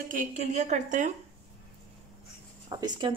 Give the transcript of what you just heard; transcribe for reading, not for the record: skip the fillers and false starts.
Cake के लिए करते हैं। अब इसके अंदर।